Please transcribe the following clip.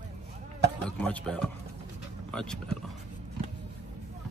Look much better. Much better.